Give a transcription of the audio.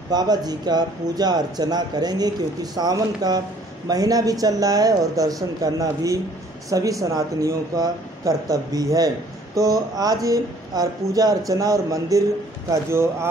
बाबा जी का पूजा अर्चना करेंगे, क्योंकि सावन का महीना भी चल रहा है और दर्शन करना भी सभी सनातनियों का कर्तव्य भी है। तो आज और पूजा अर्चना और मंदिर का जो।